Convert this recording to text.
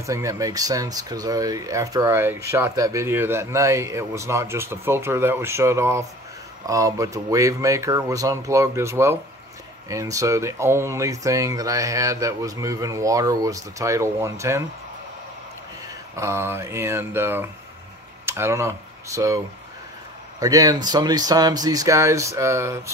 Thing that makes sense, because after I shot that video that night, it was not just the filter that was shut off, but the Wavemaker was unplugged as well. And so the only thing that I had that was moving water was the Tidal 110. I don't know. So again, some of these times these guys,